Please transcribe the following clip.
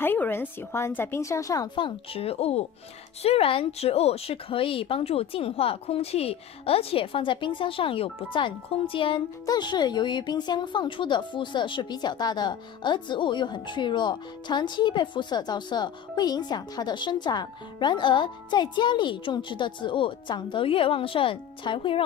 还有人喜欢在冰箱上放植物，虽然植物是可以帮助净化空气，而且放在冰箱上又不占空间，但是由于冰箱放出的辐射是比较大的，而植物又很脆弱，长期被辐射照射会影响它的生长。然而，在家里种植的植物长得越旺盛，才会让。